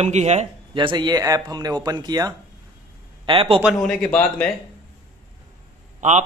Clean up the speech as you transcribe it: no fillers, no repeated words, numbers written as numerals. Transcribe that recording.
की है। जैसे ये ऐप हमने ओपन किया, ऐप ओपन होने के बाद में आप।